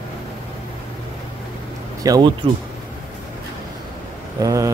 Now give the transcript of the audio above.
Tinha outro.